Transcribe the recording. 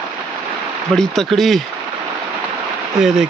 बड़ी तकड़ी। ये देख।